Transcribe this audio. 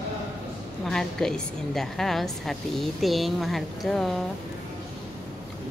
Mahal ko is in the house. Happy eating, mahal ko.